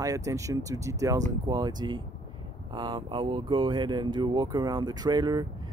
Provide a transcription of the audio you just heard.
High attention to details and quality. I will go ahead and do a walk around the trailer.